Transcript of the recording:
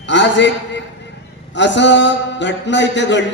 आज एक असं घटना इथे घडली.